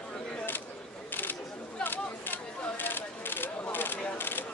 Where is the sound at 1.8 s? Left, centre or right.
Left.